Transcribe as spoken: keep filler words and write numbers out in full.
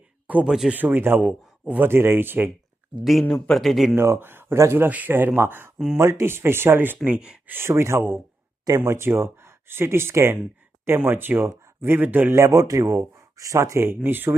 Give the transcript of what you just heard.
ખૂબ જ સુવિધાઓ વધી રહી છે. દિન પ્રતિદિન રાજુલા શહેરમાં મલ્ટી સ્પેશિયાલિસ્ટની સુવિધાઓ તેમજ સિટી સ્કેન તેમજ વિવિધ લેબોરેટરીઓ સાથેની સુવિધા.